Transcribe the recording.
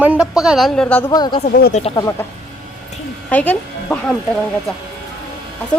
मंडप बघायला आणल्यावर दादू बघा कसं बघतोय टकामका आहे का नाही? भामट्या रंगाचा असं.